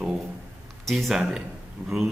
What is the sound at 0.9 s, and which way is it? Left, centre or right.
Speech, centre.